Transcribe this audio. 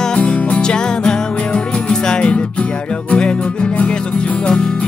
없잖아. 회오리 미사일을 피하려고 해도 그냥 계속 죽어.